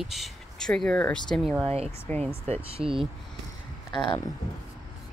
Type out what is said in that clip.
Trigger or stimuli experience that she